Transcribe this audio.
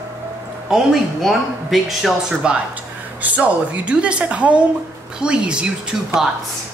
Only one big shell survived. So if you do this at home, please use two pots.